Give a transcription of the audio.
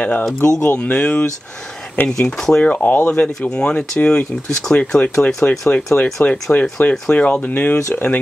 Google News, and you can clear all of it if you wanted to. You can just clear, clear, clear, clear, clear, clear, clear, clear, clear, clear all the news, and then